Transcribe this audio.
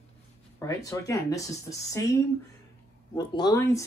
Right? So again, this is the same lines.